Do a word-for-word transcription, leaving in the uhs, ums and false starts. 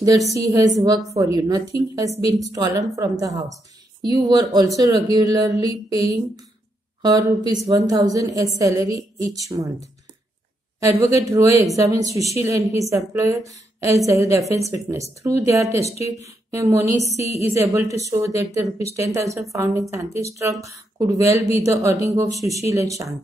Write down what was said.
That she has worked for you. Nothing has been stolen from the house. You were also regularly paying her rupees one thousand as salary each month. Advocate Roy examines Sushil and his employer as a defense witness. Through their testimony, she is able to show that the rupees ten thousand found in Shanti's trunk could well be the earning of Sushil and Shanti.